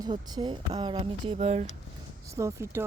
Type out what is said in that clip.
হচ্ছে। আর আমি যে এবার স্লোফিটো।